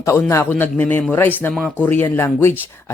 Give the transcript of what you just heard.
Taon na ako nagme-memorize ng mga Korean language.